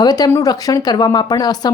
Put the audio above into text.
હવે તેમનું રક્ષણ કરવામાં પણ અસમર્થ.